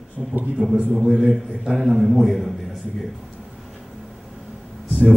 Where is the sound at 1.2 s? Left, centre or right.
Centre.